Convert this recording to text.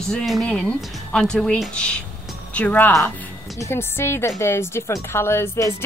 Zoom in onto each giraffe. You can see that there's different colours, there's